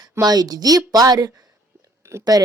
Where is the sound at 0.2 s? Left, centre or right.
Right.